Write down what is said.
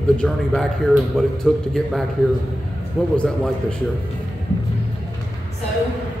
The journey back here and what it took to get back here, what was that like this year? So.